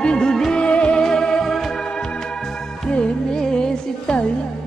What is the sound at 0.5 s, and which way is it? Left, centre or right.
Music, left.